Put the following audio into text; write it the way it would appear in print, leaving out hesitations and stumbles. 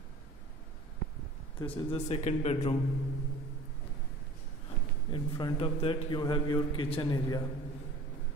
This is the second bedroom. In front of that you have your kitchen area.